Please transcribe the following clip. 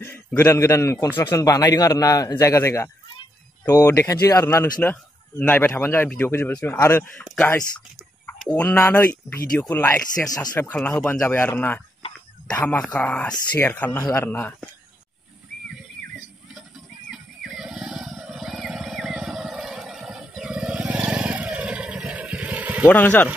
गोदान गोदान construction बानायदों आरोना जायगा जायगा। थ' देखायनोसै आरोना नोंसोरनो, नायबाय थाबानो जाबाय भिडिअखौ जोबजासिम। आरो गाइस, अन्नानै भिडिअखौ like, share, subscribe खालामना होबानो जाबाय आरोना, धामाका शेयार खालामना हो आरोना। बहा थांगोन सार?